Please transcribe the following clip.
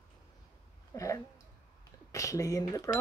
And clean the brush.